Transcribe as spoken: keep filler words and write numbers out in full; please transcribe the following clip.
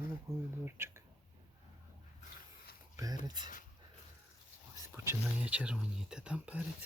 Помідорчик. Перець. Ось починає червоніти там перець.